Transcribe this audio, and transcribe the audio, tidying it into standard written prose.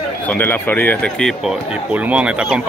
Son de la Florida este equipo y Pulmón está acompañado.